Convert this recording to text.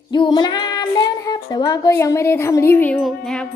อยู่มานานแล้วนะครับ แต่ว่าก็ยังไม่ได้ทำรีวิวนะครับ